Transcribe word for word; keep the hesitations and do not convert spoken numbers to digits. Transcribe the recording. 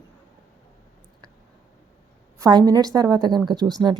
Five minutes తర్వాత కనుక చూసినట్లు.